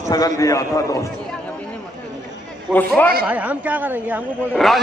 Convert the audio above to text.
स्थगन दिया था दोस्तों। उस वक्त भाई हम क्या करेंगे, हमको बोल रहे।